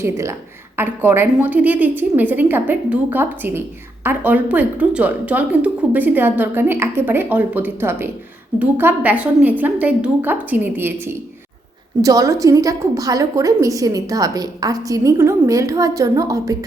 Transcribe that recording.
দিলাম। আর কড়াইয়ের মধ্যে দিয়ে দিচ্ছি মেজারিং কাপের 2 কাপ চিনি আর অল্প একটু জল। জল কিন্তু খুব বেশি দেওয়ার দরকার নেই, একেবারে অল্প দিতে হবে। 2 কাপ বেসন নিয়েছিলাম, তাই 2 কাপ চিনি দিয়েছি। জল ও চিনিটা খুব ভালো করে মিশিয়ে নিতে হবে আর চিনিগুলো মেল্ট হওয়ার জন্য অপেক্ষা।